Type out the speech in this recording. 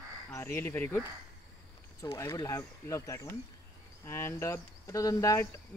are really very good. So I would have loved that one. And other than that,